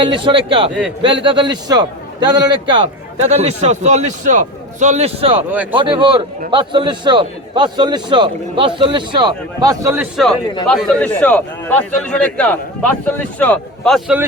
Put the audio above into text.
4200 টাকা, 42, 4300, 43 টাকা, 4300, 4000, 4000, 44, 4500, 4500, 4500, 4500, 4500, 4500 টাকা, 4500, 45।